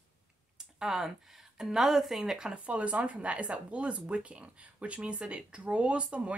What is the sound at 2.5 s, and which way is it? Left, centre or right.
Speech, right.